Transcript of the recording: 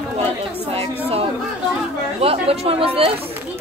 What it looks like. So, which one was this?